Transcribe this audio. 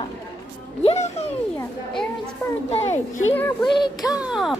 Yay! Aaron's birthday! Here we come!